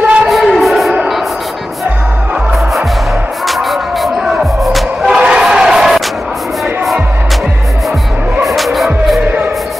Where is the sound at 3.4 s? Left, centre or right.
Centre.